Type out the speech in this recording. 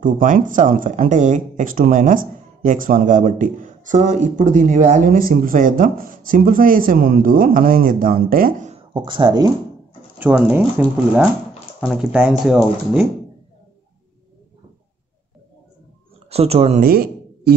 2.75 అంటే x2 minus x1 కాబట్టి. So ఇప్పుడు దీని వాల్యూని సింప్లిఫై చేద్దాం. సింప్లిఫై చేసే ముందు మనం ఏం చేద్దాం అంటే ఒకసారి చూడండి, సింపుల్గా మనకి టైం సేవ్ అవుతుంది. సో చూడండి, ఈ